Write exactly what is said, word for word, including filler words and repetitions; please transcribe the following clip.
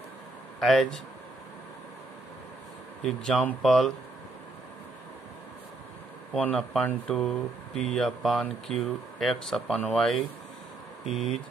As example one upon two p upon q x upon y is.